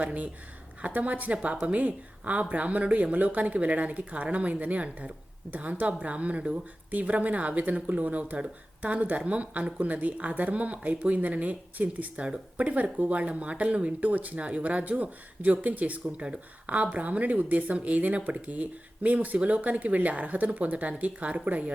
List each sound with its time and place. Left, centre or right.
0.0 s speech: right